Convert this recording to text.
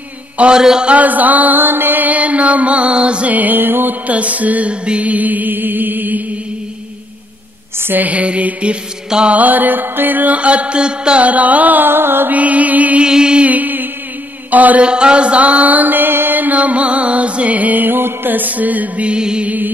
और अज़ान नमाज़ें तस्बीह। सहर इफ्तार क़िराअत तरावी और अज़ान नमाज़ें तस्बीह।